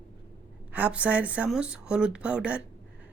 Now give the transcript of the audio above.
Half চায়ের চামচ হলুদ পাউডার।